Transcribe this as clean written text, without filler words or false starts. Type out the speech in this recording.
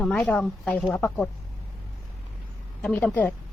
น่อไม้ดองใส่หัวปลากด ตามมีตามเกิด